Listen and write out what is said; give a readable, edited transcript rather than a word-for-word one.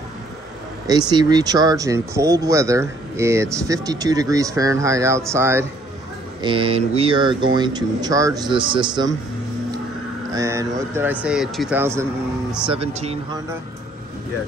AC recharge in cold weather. It's 52 degrees Fahrenheit outside, and we are going to charge this system. And what did I say, a 2017 Honda? Yeah,